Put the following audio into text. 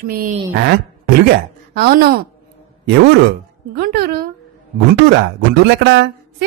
తెలుగా? అవును. ఏ ఊరు? గుంటూరు. గుంటూరా? గుంటూరులో ఎక్కడా?